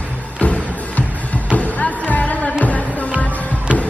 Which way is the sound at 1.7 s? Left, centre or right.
Left.